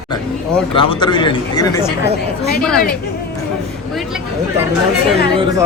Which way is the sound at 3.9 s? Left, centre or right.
Centre.